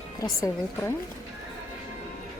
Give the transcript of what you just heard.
Красивий принт.